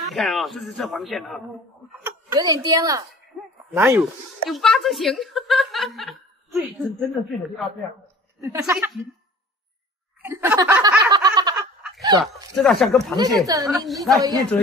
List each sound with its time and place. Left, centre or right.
0.1 s a woman's voice: centre
10.2 s a sound: centre
11.9 s fowl: centre
12.5 s speech: centre
13.1 s a woman's voice: centre